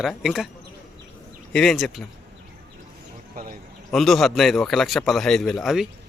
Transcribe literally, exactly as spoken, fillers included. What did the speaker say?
ఇంకా ఇవేం చెప్పినాం? ಒಂದು ಹದಿನೈದು, ఒక లక్ష పదహైదు వేలు. అవి?